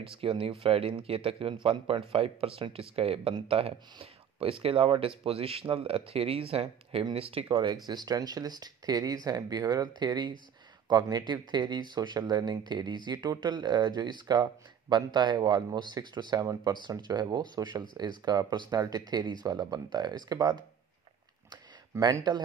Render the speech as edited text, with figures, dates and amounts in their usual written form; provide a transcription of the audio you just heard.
की और new Freudian की तकरीबन 1.5% इसका बनता है। इसके अलावा डिस्पोजिशनल थियरीज़ हैं, ह्यूमनिस्टिक और एग्जिस्टेंशियलिस्ट थियरीज़ हैं, behavioural theories, cognitive theories, social learning theories। ये टोटल जो इसका बनता है वो almost 6 to 7% जो है वो सोशल इसका पर्सनैलिटी थियरीज वाला बनता है। इसके बाद मेंटल।